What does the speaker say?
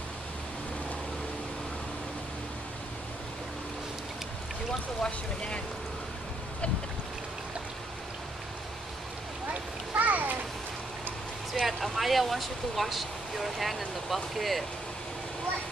You want to wash your hand? Sweetheart, Amaya wants you to wash your hand in the bucket. What?